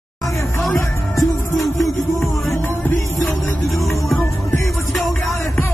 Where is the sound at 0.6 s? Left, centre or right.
Centre.